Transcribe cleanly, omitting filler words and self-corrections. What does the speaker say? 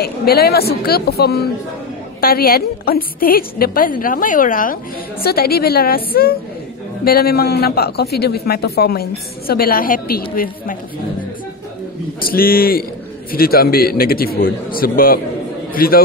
Bella memang suka perform tarian on stage depan ramai orang. So tadi Bella rasa Bella memang nampak confident with my performance. So Bella happy with my performance. Honestly, Fitri tak ambil negatif pun sebab Fitri tahu.